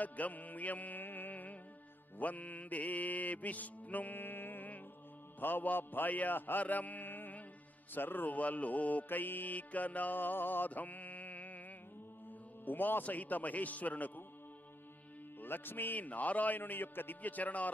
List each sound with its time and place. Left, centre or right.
0.0 s music: left
12.6 s music: left
15.4 s music: left